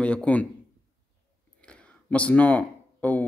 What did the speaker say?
يكون مصنوع أو.